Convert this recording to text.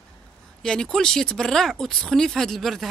يعني كلشي يتبرع وتسخني في هذا البرد.